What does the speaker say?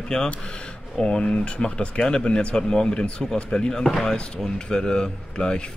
Jahr und mache das gerne. Bin jetzt heute Morgen mit dem Zug aus Berlin angereist und werde gleich